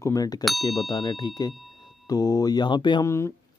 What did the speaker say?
Comment करके बताना, ठीक है। तो यहाँ पे हम।